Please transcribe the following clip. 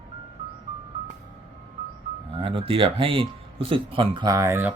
ดนตรีแบบให้รู้สึกผ่อนคลายนะครับ